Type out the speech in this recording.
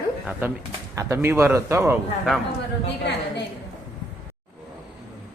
आता मी भरवतो बाबू, थांब. बरोबर, इकडे आणा, नाही इकडे.